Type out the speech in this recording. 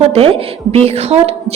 লগতে বিশদ।